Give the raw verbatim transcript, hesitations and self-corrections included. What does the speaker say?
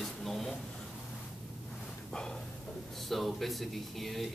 Is normal. So basically here.